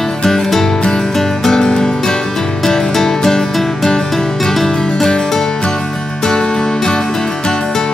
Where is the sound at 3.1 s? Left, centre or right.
Centre.